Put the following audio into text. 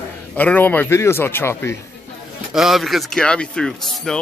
I don't know why my video's all choppy. Because Gabby threw snow.